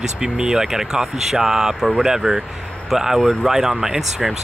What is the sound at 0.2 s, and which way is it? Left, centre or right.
Speech, centre.